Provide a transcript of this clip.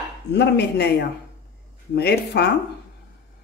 نرمي هنايا مغرفه.